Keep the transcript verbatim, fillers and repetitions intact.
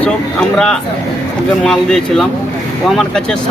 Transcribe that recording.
আমরা ওকে মাল দিয়েছিলাম, ও আমার কাছে।